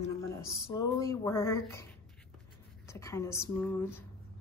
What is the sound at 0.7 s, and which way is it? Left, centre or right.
A woman's voice, centre.